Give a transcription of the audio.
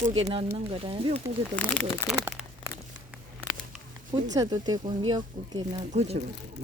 국에 넣는 거래. 미역국에도 넣어도 돼. 부쳐도 되고 미역국에 넣어도 그렇죠. 되고.